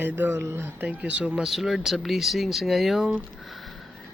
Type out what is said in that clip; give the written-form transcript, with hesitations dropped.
Idol. Thank you so much, Lord, sa blessings ngayong.